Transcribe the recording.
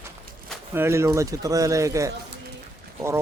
മേളിലുള്ള ചിത്രകലയൊക്കെ.